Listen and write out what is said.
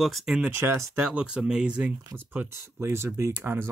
Looks in the chest. That looks amazing. Let's put Laserbeak on his